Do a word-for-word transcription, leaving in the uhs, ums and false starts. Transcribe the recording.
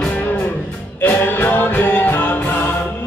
El hombre amando.